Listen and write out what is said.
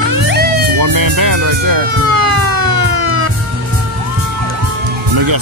It's a one-man band right there. Let me guess.